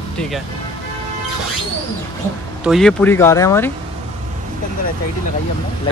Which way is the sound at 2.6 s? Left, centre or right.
Centre.